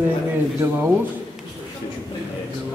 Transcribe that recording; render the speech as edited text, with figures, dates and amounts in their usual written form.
Имеет Белоус.